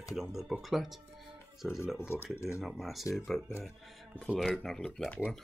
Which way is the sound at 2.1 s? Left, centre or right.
Left.